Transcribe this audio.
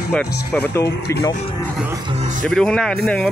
เปิดประตูปีกนก เดี๋ยวไปดูข้างหน้ากันนิดนึงว่า